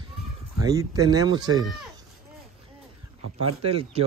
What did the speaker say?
Ahí tenemos el, aparte del